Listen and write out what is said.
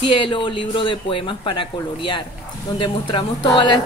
Cielo, libro de poemas para colorear, donde mostramos toda la